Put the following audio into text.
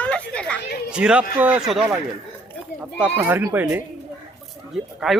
Giraffe शोधावं लागेल. आत्ता आपण हरिण पहिले. काय?